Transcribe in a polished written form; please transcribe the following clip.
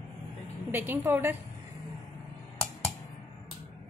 Baking powder.